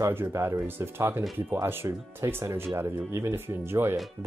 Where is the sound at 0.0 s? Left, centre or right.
Right.